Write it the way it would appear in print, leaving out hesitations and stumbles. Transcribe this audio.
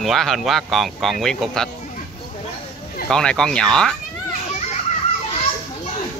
Quá hên quá, còn nguyên cục thịt. Con này con nhỏ.